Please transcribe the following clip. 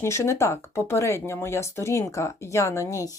Точніше, не так, попередня моя сторінка, я на ній.